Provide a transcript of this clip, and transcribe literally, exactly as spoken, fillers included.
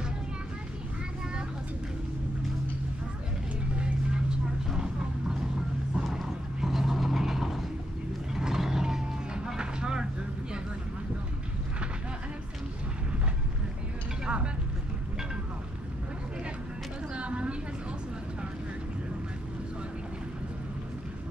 Ask you a favor, can I charge my phone? That's okay. I have a charger because Yes. I don't. Uh, I have some. Do you want to charge back? Because um, he has also a charger for my phone, so I can give you this one.